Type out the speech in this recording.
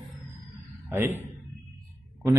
है। कुनै।